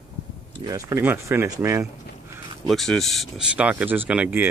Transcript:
Yeah, it's pretty much finished, man. Looks as stock as it's gonna get.